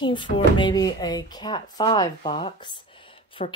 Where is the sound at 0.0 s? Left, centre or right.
Centre.